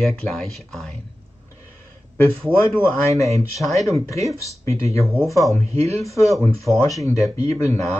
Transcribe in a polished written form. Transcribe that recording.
Gleich ein. Bevor du eine Entscheidung triffst, bitte Jehova um Hilfe und forsche in der Bibel nach.